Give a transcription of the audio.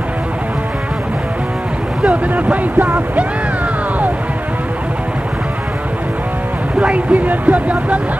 Losing the face of God. Playing to the church of the